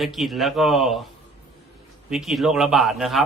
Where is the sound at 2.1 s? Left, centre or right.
Centre.